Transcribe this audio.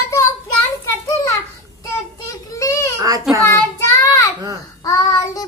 तो प्यार करते ना, टिकली, अच्छा। काजल।